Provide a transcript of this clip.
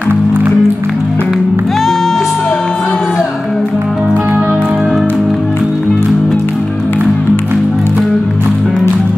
Mr. Frank.